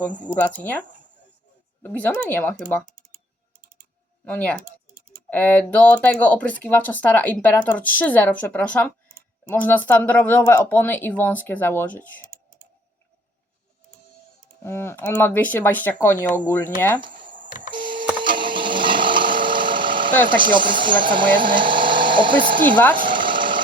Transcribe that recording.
Konfiguracji, nie? Do Bizona nie ma chyba. No nie. Do tego opryskiwacza Stara Imperator 3.0, przepraszam. Można standardowe opony i wąskie założyć. On ma 220 koni ogólnie. To jest taki opryskiwacz samojezdny. Opryskiwacz.